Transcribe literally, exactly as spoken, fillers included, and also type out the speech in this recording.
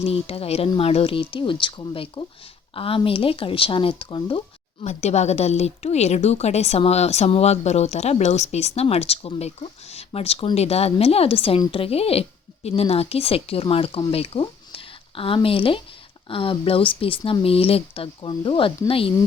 ನೀಟಾಗಿ ಐರನ್ ಮಾಡೋ ರೀತಿ ಉಜ್ಕೊಬೇಕು. ಆಮೇಲೆ ಕಳಶಾನ ಎತ್ಕೊಂಡು ಮಧ್ಯಭಾಗದಲ್ಲಿಟ್ಟು ಎರಡೂ ಕಡೆ ಸಮ ಸಮವಾಗಿ ಬರೋ ಥರ ಬ್ಲೌಸ್ ಪೀಸ್ನ ಮಡ್ಚ್ಕೊಬೇಕು. ಮಡ್ಚ್ಕೊಂಡಿದ್ದಾದಮೇಲೆ ಅದು ಸೆಂಟ್ರಿಗೆ ಪಿನ್ನನ್ನು ಹಾಕಿ ಸೆಕ್ಯೂರ್ ಮಾಡ್ಕೊಬೇಕು. ಆಮೇಲೆ ಬ್ಲೌಸ್ ಪೀಸ್ನ ಮೇಲೆ ತಕ್ಕೊಂಡು ಅದನ್ನ.